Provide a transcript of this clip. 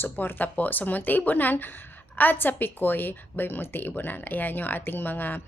Suporta po sa Munting Ibunan at sa Pikoy by Munting Ibunan. Ayan yung ating mga